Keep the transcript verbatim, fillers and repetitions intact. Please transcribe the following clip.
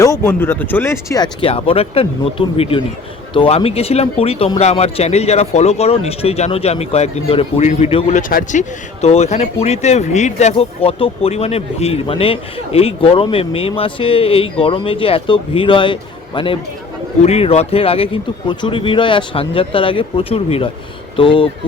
Hello বন্ধুরা, তো চলে এসেছি আজকে আবারও একটা নতুন ভিডিও নিয়ে। তো আমি গেছিলাম পুরী, তোমরা আমার চ্যানেল যারা ফলো করো নিশ্চয়ই জানো যে আমি কয়েকদিন ধরে পুরীর ভিডিওগুলো ছাড়ছি। তো এখানে পুরীতে ভিড় দেখো কত পরিমাণে ভিড়, মানে এই গরমে মে মাসে এই গরমে যে এত ভিড় হয়, মানে পুরীর রথের আগে কিন্তু প্রচুরই ভিড় হয় আর স্নানযাত্রার আগে প্রচুর ভিড় হয়। তো।